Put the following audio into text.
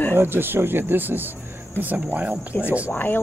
Well, it just shows you this is a wild place. It's a wild.